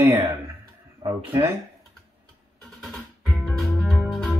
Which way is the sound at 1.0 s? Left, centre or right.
Right.